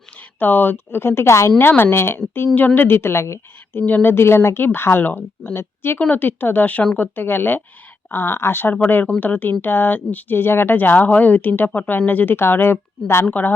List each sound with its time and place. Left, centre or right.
0.2 s a woman's voice: left
3.8 s a woman's voice: left
6.0 s a woman's voice: left